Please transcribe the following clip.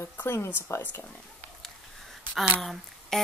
Cleaning supplies cabinet.